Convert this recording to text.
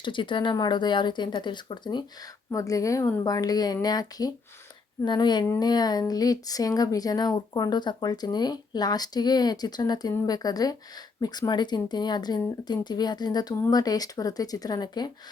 ಚಿತ್ರಾನ್ನ ಮಾಡೋದು ಯಾವ ರೀತಿ ಅಂತ ತಿಳಿಸ್ಕೊಡ್ತೀನಿ. ಮೊದಲಿಗೆ ಒಂದು ಬಾಣಲಿಗೆ ಎಣ್ಣೆ ಹಾಕಿ, ನಾನು ಎಣ್ಣೆಯಲ್ಲಿ ಶೇಂಗಾ ಬೀಜನ ಹುರ್ಕೊಂಡು ತಗೊಳ್ತೀನಿ. ಲಾಸ್ಟಿಗೆ ಚಿತ್ರಾನ್ನ ತಿನ್ನಬೇಕಾದ್ರೆ ಮಿಕ್ಸ್ ಮಾಡಿ ತಿಂತೀನಿ, ಅದರಿಂದ ತಿಂತೀವಿ. ಅದರಿಂದ ತುಂಬ ಟೇಸ್ಟ್ ಬರುತ್ತೆ ಚಿತ್ರಾನ್ನಕ್ಕೆ.